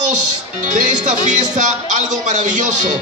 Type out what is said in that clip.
De esta fiesta algo maravilloso.